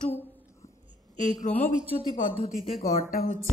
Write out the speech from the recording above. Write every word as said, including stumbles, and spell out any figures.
Two. এই ক্রমবিচ্যুতি পদ্ধতিতে গড়টা হচ্ছে।